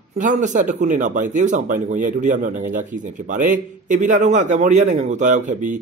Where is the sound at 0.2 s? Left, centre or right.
Right.